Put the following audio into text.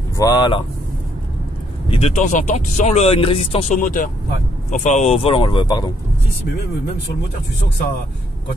Voilà. Et de temps en temps, tu sens une résistance au moteur. Ouais. Enfin, au volant, pardon. Si, si, mais même sur le moteur, tu sens que ça. Quand